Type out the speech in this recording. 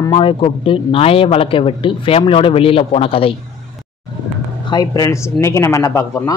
அம்மாவை கூப்பிட்டு நாயை வளர்க்க விட்டு ஃபேமிலியோட வெளியில் போன கதை. ஹாய் ஃப்ரெண்ட்ஸ், இன்றைக்கி நம்ம என்ன பார்க்க போகிறோம்னா,